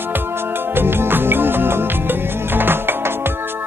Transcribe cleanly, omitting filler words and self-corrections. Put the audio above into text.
(no speech)